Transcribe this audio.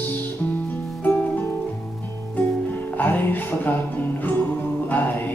I've forgotten who I